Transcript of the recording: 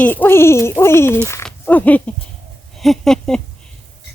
อุ้ย อุ้ย อุ้ย